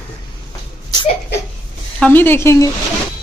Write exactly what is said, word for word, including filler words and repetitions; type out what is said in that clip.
हम ही देखेंगे।